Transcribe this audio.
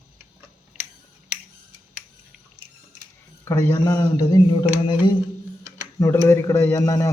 ఇక్కడ ఎన్ అనేది ఉంటుంది, న్యూట్రల్ అనేది న్యూట్రల్ వేరు. ఇక్కడ ఎన్ అనే.